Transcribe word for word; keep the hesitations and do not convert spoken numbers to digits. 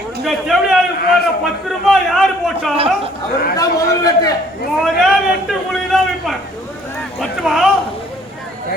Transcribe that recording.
இந்த தேவடியாருக்கு போடுற பத்து ரூபாய் யாரு போட்டாலும் அவருக்கு தான் முதல் வெட்டு. ஒரே வெட்டு உங்களுக்கு தான் வைப்பேன். பத்துமா?